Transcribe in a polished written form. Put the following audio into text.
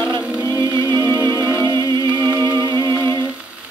מיר.